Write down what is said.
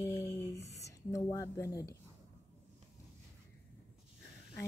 Is Noah Bernardin. I